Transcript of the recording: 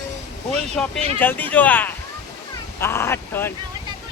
ફૂલ shopping, જલ્દી જો. આ ટન.